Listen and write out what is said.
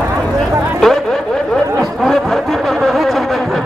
एक इस पूरे धरती पर दो ही चीजें।